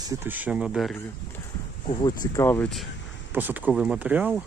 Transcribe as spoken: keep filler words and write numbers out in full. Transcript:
Висіти ще на дереві. Кого цікавить посадковий матеріал,